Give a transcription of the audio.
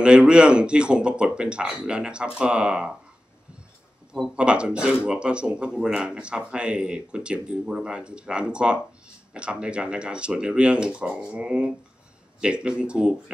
ในเรื่องที่คงปรากฏเป็นข่าวอยู่แล้วนะครับ ก็ พระบาทสมเด็จพระเจ้าอยู่หัวก็ทรงพระกรุณานะครับ ให้คนเจ็บอยู่โรงพยาบาลจุฬานุเคราะห์นะครับ ในการส่วนในเรื่องของ เด็กและคุณครู